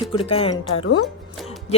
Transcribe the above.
చిక్కుడుకాయ అంటారు.